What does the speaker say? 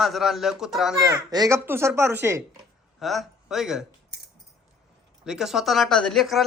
मांजर आणलं, कुत्रा आणलं. ए गप तू सर पारुशे. हा होय ग, लेका स्वतः नाटा लेकरा.